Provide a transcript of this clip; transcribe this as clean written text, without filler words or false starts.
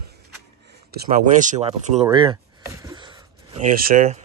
This my windshield wiper fluid right here. Yes, sir.